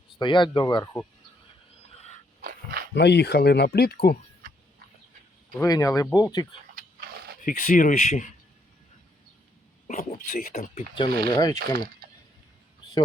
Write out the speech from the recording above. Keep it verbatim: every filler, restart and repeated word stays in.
Стоять доверху. Наїхали на плитку, виняли болтик фіксуючий. Хлопці їх там підтягнули гаєчками. Все.